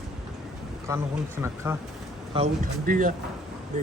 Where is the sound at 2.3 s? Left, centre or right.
Right.